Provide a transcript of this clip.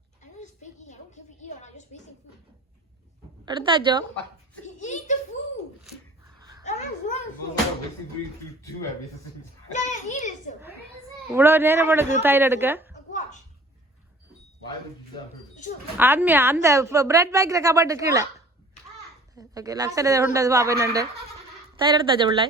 I'm just faking. I don't care if you eat or not. You're just wasting food. எடுத்தாச்சோ? Eat the food. I'm not Wasting food threw two at me at the same time. Yeah, eat it still. இவ்வளோ நேரம் எடுக்கு தயிர் எடுக்க. Like, watch. Why would you do that on purpose? ஆத்மியா, அந்த bread வைக்கிற கபாட்டு கீழே. Okay, Lakshan கொண்டது பாப்பா. என்னண்டு தயிர் எடுத்தாச்சோ பிள்ளை?